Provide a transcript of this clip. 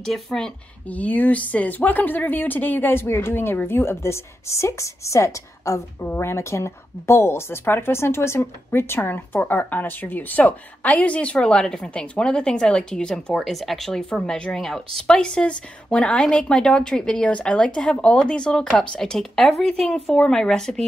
Different uses. Welcome to the review. Today, you guys, we are doing a review of this 6 set of Ramocan bowls. This product was sent to us in return for our honest review. So I use these for a lot of different things. One of the things I like to use them for is actually for measuring out spices. When I make my dog treat videos, I like to have all of these little cups. I take everything for my recipe.